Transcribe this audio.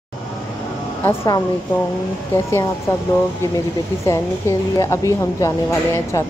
अस्सलाम वालेकुम, कैसे हैं आप सब लोग। ये मेरी बेटी सैन में खेल रही है। अभी हम जाने वाले हैं छत।